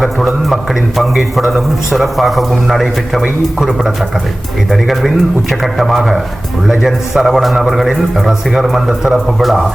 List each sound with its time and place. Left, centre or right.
0.0 s a man's voice: centre